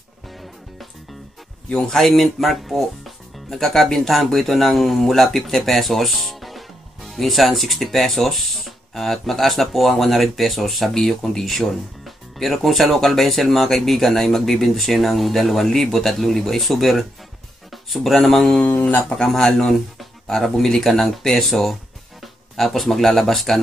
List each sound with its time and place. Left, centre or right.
1.7 s speech: centre
18.6 s speech: left
19.1 s speech: centre